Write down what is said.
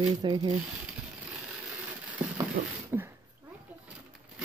Right here.